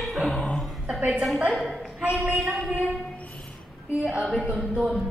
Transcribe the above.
តែពេលចឹងទៅហើយមីហ្នឹងវាទន់ទន់។